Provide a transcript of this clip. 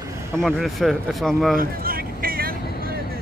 I'm wondering if I'm.